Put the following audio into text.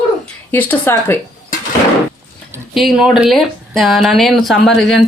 ಇಷ್ಟು ಸಾಕ್ರಿ. ಈಗ ನೋಡ್ರಿ, ನಾನೇನು ಸಾಂಬಾರು ಇದೆ ಅಂತ.